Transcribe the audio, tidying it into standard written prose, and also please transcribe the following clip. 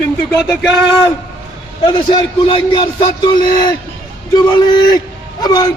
কিন্তু গতকাল এদেশের কুলাঙ্গার ছাত্রলীগ, যুবলীগ এবং